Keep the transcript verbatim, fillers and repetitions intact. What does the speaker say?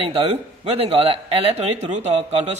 Điện tử với tên gọi là Electronic Throttle Control.